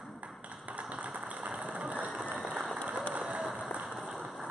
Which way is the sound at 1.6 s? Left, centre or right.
Right.